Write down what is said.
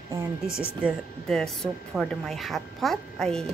And this is the soup for my hot pot. I